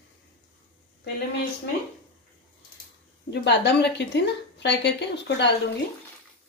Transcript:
पहले मैं इसमें जो बादाम रखी थी ना फ्राई करके, उसको डाल दूंगी।